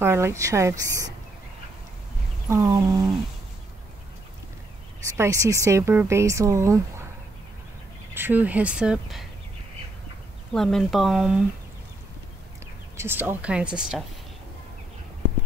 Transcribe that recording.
Garlic chives, spicy saber basil, true hyssop, lemon balm, just all kinds of stuff.